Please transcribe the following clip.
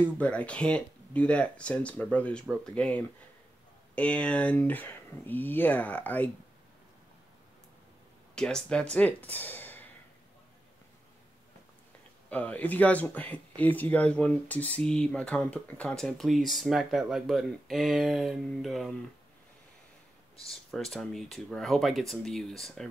But I can't do that since my brothers broke the game. And yeah, I guess that's it. If you guys want to see my content, please smack that like button. And first time YouTuber. I hope I get some views.